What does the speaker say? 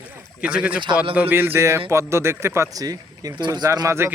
কিছু কিছু পদ্ম বিল দিয়ে পদ্ম দেখতে পাচ্ছি, কিন্তু যার মাঝে।